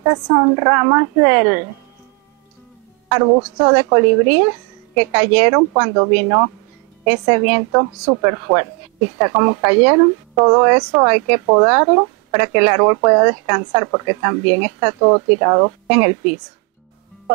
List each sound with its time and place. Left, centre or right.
0.0 s a woman's voice: right
3.1 s a woman's voice: right
3.7 s speech: right
7.7 s a woman's voice: right
10.3 s speech: right
11.4 s a woman's voice: right
11.7 s speech: right
15.2 s speech: right